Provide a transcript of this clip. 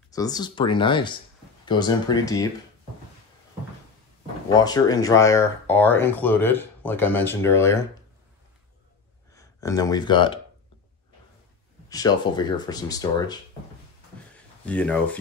So this is pretty nice. Goes in pretty deep. Washer and dryer are included, like I mentioned earlier. And then we've got shelf over here for some storage. You know, if